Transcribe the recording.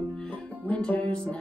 Winter's